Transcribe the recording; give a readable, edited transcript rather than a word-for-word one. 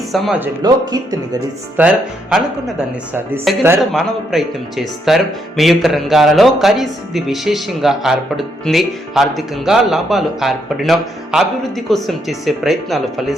సమాజంలో కీర్తిని గడిస్తారు. అనుకున్న దాన్ని సాధిస్తారు. మానవ ప్రయత్నం చేస్తారు. మీ యొక్క రంగాలలో కార్యసిద్ధి విశేషంగా ఏర్పడుతుంది. ఆర్థికంగా లాభాలు ఏర్పడడం, అభివృద్ధి కోసం చేసే ప్రయత్నాలు.